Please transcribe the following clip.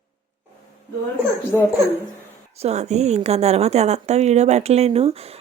So అది ఇంకా తర్వాత అదంతా వీడియో పెట్టలేను.